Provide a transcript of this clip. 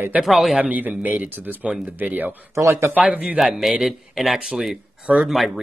They probably haven't even made it to this point in the video. For like the 5 of you that made it and actually heard my